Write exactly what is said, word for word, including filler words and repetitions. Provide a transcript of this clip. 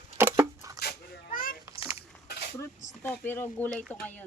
Fruits to, pero gulay to ngayon.